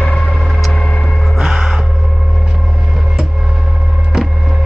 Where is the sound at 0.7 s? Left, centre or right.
Left.